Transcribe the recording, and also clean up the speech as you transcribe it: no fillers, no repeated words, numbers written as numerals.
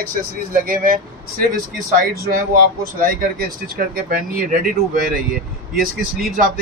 Accessories लगे हुए हैं, सिर्फ इसकी साइड जो है वो आपको सिलाई करके स्टिच करके पहननी है, ready to where है ये। इसकी स्लीव्स आप।